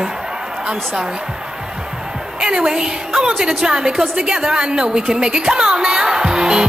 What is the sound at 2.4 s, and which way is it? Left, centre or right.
A woman's voice, centre.